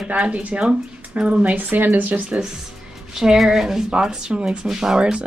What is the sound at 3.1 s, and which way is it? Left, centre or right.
Speech, centre.